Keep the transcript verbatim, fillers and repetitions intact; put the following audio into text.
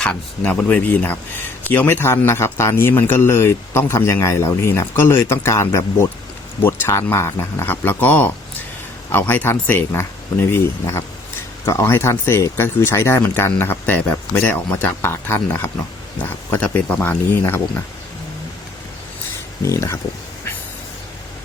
ทันนะเพื่อนๆพี่นะครับเคี้ยวไม่ทันนะครับ ตอนนี้มันก็เลยต้องทำยังไงแล้วนี่นะครับก็เลยต้องการแบบบดบดชานหมากนะนะครับ แล้วก็ เอาให้ท่านเสกนะเพื่อนๆพี่นะครับ ก็เอาให้ท่านเสกก็คือใช้ได้เหมือนกันนะครับ แต่แบบไม่ได้ออกมาจากปากท่านนะครับเนาะนะครับ ก็จะเป็นประมาณนี้นะครับผมนะ นี่นะครับผม